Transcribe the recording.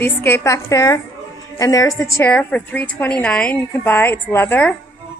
Cityscape back there. And there's the chair for $329 you can buy. It's leather.